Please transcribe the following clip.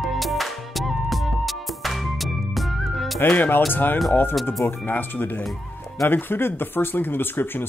Hey, I'm Alex Heyne, author of the book Master the Day. Now, I've included the first link in the description.